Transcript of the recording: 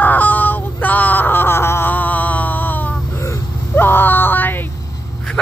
Oh no! Why?